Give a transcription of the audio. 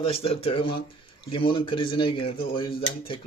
Arkadaşlar Teoman limonun krizine girdi. O yüzden tekrar.